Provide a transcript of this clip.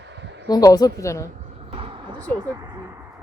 뭔가 어설프잖아. 아저씨 어설프지.